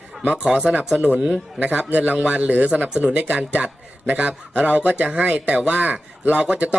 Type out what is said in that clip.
มาขอสนับสนุนนะครับ เงินรางวัลหรือสนับสนุนในการจัดนะครับ เราก็จะให้แต่ว่าเราก็จะต้อง